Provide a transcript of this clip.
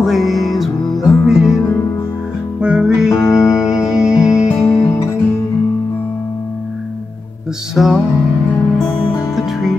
Always will love you, Marie. The song that the tree.